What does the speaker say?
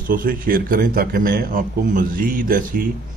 दोस्तों से शेयर करें ताकि मैं आपको मज़ीद ऐसी।